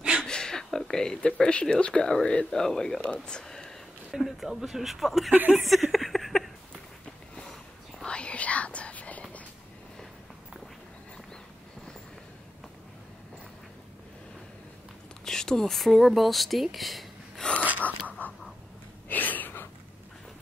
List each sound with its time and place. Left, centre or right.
0.2 s speech: centre
2.6 s speech: centre
3.0 s speech: centre
4.1 s speech: centre
5.3 s speech: right
5.6 s a sound: centre
8.0 s whispering: left
15.2 s speech: centre
17.4 s a sound: centre
17.7 s a sound: left